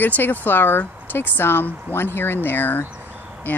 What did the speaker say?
Going to take a flower, take some, one here and there,